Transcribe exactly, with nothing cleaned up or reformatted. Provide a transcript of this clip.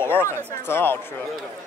味儿很很好吃。